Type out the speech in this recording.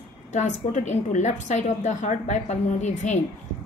Transported into left side of the heart by pulmonary vein.